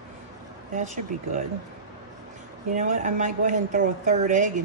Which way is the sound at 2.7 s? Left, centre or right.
Right.